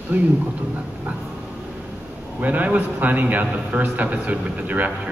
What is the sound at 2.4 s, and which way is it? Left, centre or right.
A man's voice, right.